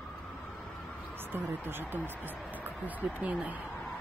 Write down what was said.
Старый тоже дом с какой лепниной.